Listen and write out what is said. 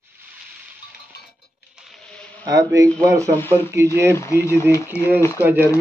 आप एक बार संपर्क कीजिए, बीज देखिए, उसका।